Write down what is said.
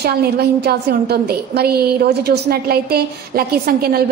నిర్వహించాల్సి ఉంటుంది. మరి ఈ రోజు చూసినట్లయితే లక్కీ సంఖ్య.